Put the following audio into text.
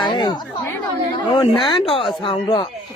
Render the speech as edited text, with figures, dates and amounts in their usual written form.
ဟိုနန်းတော်အဆောင်တော့။